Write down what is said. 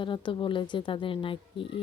তারা তো বলে যে তাদের নাকি।